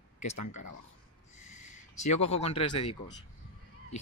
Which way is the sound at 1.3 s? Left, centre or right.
Centre.